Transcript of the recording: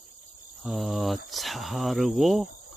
자르고.